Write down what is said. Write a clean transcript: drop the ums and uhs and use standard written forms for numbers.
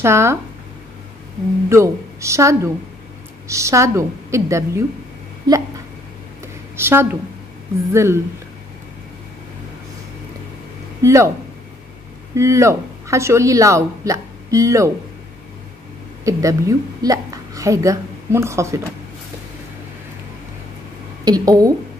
Shadow، shadow، shadow. ال W لا، shadow ظل. Low، low، محدش يقول لي لاو، لا، low. ال W لا، حاجة منخفضة. ال O.